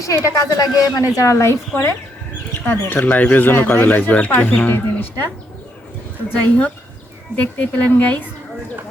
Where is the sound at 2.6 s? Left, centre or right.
Left.